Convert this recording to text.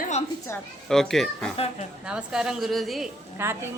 పంపించారు. ఓకే. నమస్కారం గురూజీ. కార్తీక.